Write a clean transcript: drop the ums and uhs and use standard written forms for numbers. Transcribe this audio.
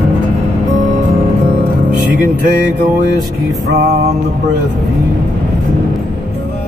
She can take the whiskey from the breath of you.